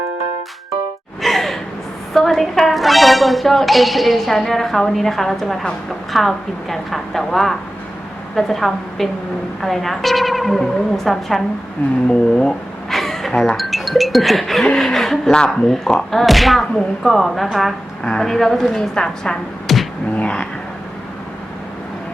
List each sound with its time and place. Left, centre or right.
1.2 s gasp: centre
2.1 s a woman's voice: centre
12.0 s a woman's voice: centre
12.9 s a sound: centre
13.6 s a woman's voice: centre
16.2 s a woman's voice: centre
19.6 s music: centre